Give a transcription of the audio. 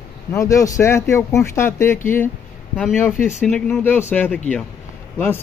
Não deu certo e eu constatei aqui na minha oficina que não deu certo aqui, ó.